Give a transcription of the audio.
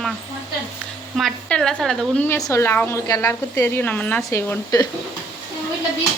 மட்டன்லாம் சொல்லாத, உண்மையை சொல்ல. அவங்களுக்கு எல்லாருக்கும் தெரியும் நம்ம என்ன செய்வோன்ட்டு. எங்கள் வீட்டில் பீஃப்.